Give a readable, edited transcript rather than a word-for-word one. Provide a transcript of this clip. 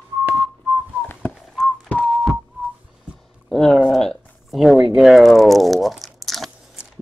Alright, here we go.